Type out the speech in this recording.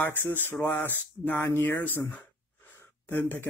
Boxes for the last 9 years, and they've been picking.